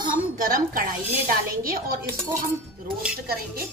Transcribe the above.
हम गरम कढ़ाई में डालेंगे और इसको हम रोस्ट करेंगे।